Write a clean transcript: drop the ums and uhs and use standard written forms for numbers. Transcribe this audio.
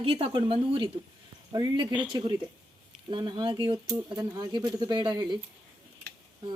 ಹಾಗೆ ತಗೊಂಡು ಬಂದು ಊರಿದ್ದು ಒಳ್ಳೆ ಗಿಡ ಚಿಗುರಿದೆ. ನಾನು ಹಾಗೆ ಇವತ್ತು ಅದನ್ನು ಹಾಗೆ ಬಿಡುದು ಬೇಡ ಹೇಳಿ.